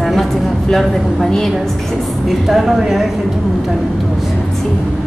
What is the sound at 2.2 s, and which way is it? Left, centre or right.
Speech, centre.